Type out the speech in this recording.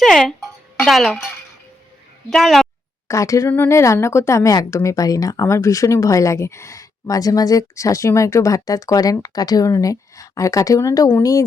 দাঁড়াও দাঁড়াও। কাঠের উনুনে রান্না করতে আমি একদমই পারি না, আমার ভীষণই ভয় লাগে। মাঝে মাঝে শাশুড়ি মা একটু ভাত টাত করেন কাঠের উনুনে, আর কাঠের উনুনটা উনি।